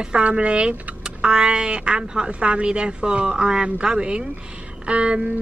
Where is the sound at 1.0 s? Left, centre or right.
Right.